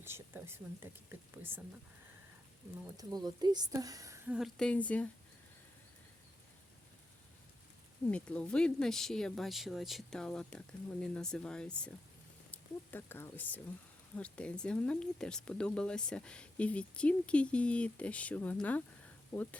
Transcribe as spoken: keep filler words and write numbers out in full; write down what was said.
Ось вона так і підписана. Ну, от, волотиста гортензія. Мітловидна ще я бачила, читала, так вони називаються. От така ось гортензія. Вона мені теж сподобалася. І відтінки її, те, що вона от.